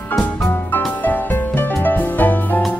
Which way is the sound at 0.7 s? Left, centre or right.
Left.